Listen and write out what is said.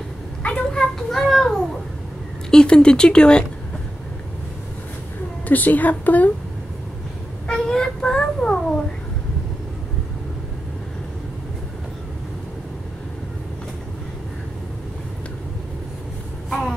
I don't have blue. Ethan, did you do it? Does she have blue? I have purple.